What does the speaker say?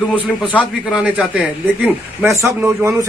मुस्लिम फसाद भी कराने चाहते हैं। लेकिन मैं सब नौजवानों से।